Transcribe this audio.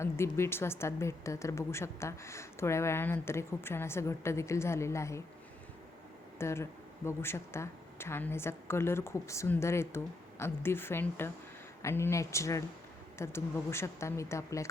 अगदी बीट स्वस्तात भेटतं. तर बघू शकता थोड्या वेळानंतर हे खूप छान असं घट्ट देखील झालेलं आहे. तर बघू शकता छान ह्याचा कलर खूप सुंदर येतो, अगदी फेंट आणि नॅचरल. तर तुम्ही बघू शकता मी इथं अप्लाय.